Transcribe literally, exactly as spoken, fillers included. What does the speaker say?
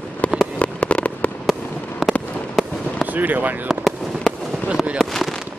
十一六吧，你说。不是六。